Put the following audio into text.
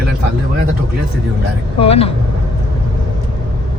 चाललंय बघा, आता ठोकली असते देऊन डायरेक्ट. हो ना.